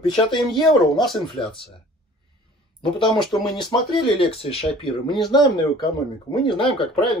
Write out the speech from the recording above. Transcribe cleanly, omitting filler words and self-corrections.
Печатаем евро, у нас инфляция. Ну, потому что мы не смотрели лекции Шапиро, мы не знаем на экономику, мы не знаем, как правильно.